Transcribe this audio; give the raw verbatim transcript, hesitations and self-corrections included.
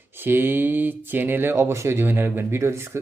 সেই চ্যানেলে অবশ্যই জয়েন রাখবেন। ভিডিও।